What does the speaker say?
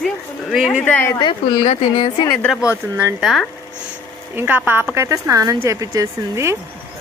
వినిత అయితే ఫుల్గా తినేసి నిద్రపోతుందంట. ఇంకా ఆ పాపకైతే స్నానం చేపించేసింది.